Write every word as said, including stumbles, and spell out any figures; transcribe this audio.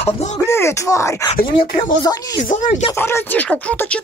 Обнаглели, тварь! Они меня прямо за низ, я за слишком круто читаю.